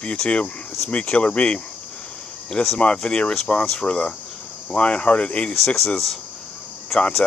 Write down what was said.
YouTube? It's me, Killer B, and this is my video response for the Lionhearted 86's contest.